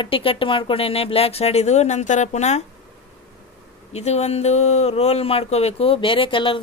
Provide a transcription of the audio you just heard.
ಪಟ್ಟಿ cut ಮಾಡ್ಕೊಂಡೇನೆ black ಸಾಡಿದು. ನಂತರ ಪುನಃ ಇದು ಒಂದು ರೋಲ್ ಮಾಡ್ಕೋಬೇಕು ಬೇರೆ ಕಲರ್.